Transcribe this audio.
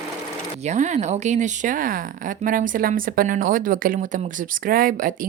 Yan, okay na siya. At maraming salamat sa panonood. Huwag kalimutan mag-subscribe at